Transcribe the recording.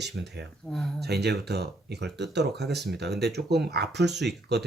시면 돼요. 아. 자, 이제부터 이걸 뜯도록 하겠습니다. 근데 조금 아플 수 있거든요.